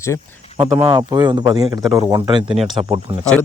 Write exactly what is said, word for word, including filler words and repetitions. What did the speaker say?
மொத்தமாக அப்போவே வந்து பார்த்திங்கன்னா கிட்டத்தட்ட ஒரு ஒன்றரை தண்ணியாக சப்போர்ட் பண்ணுச்சு.